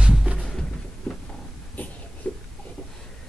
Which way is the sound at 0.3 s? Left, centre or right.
Right.